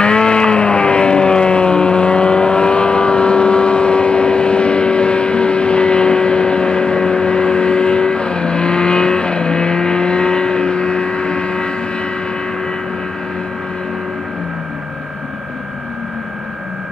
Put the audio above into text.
(no speech)